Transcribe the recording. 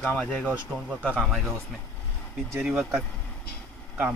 काम आ जाएगा और स्टोन वर्क का काम आएगा उसमें, विद जरी वर्क का काम।